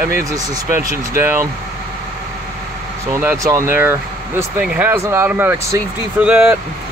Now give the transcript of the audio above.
That means the suspension's down. So when that's on there, this thing has an automatic safety for that.